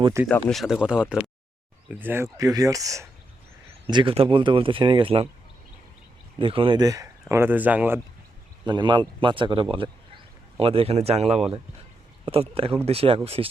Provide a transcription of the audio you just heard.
পরবর্তীতে আপনার সাথে কথাবার্তা। যাই হোক প্রিয় ভিউয়ার্স, যে কথা বলতে বলতে থেমে গেছিলাম। দেখুন এই যে আমাদের জাংলা, মানে মাল মাচা করে বলে, আমাদের এখানে জাংলা বলে, অর্থাৎ একক দেশে একক সিস্টেম।